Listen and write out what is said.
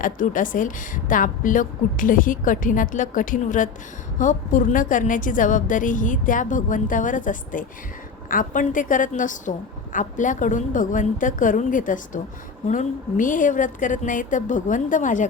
अतूट असेल तर आपलं कुठलंही कठीणातलं कठीण व्रत पूर्ण करण्याची जबाबदारी ही त्या भगवंतावरच असते. आपण ते करत नसतो, आपल्याकडून भगवंत करून घेत असतो. म्हणून मी हे व्रत करत नाही तर भगवंत माझ्या.